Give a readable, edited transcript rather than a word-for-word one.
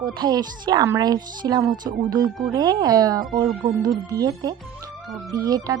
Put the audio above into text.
কোথায় এসছি? আমরা এসেছিলাম হচ্ছে উদয়পুরে ওর বন্ধুর বিয়েতে। তো বিয়েটা।